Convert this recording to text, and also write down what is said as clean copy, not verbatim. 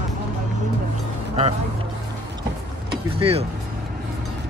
On my window. All right. You feel?